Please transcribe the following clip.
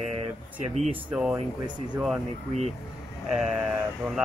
Si è visto in questi giorni qui, per un lato.